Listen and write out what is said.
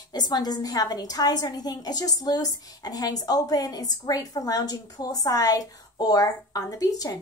This one doesn't have any ties or anything. It's just loose and hangs open. It's great for lounging poolside or on the beach.